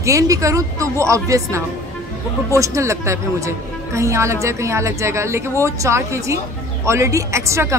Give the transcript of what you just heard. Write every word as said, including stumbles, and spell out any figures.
Gain भी करूँ तो वो ऑब्वियस ना हो, वो प्रोपोर्शनल लगता है फिर मुझे, कहीं यहाँ लग जाए कहीं यहाँ लग जाएगा। लेकिन वो चार के जी ऑलरेडी एक्स्ट्रा कम।